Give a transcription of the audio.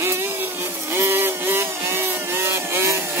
(no speech)